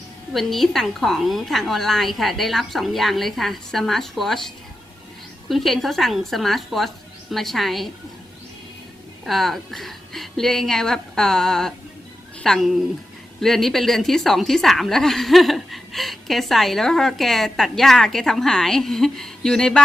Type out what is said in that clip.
วันนี้สั่งของทางออนไลน์ค่ะ ได้รับสองอย่างเลยค่ะ Smart Watch คุณเคนเขาสั่ง Smart Watch มาใช้ เรียกยังไงว่าสั่งเรือนนี้เป็นเรือนที่สองที่สามแล้วค่ะ แกใส่แล้วก็แกตัดหญ้าแกทำหาย อยู่ในบ้าน